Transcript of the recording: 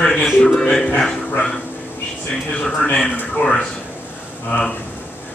Against your roommate, past or present. You should sing his or her name in the chorus.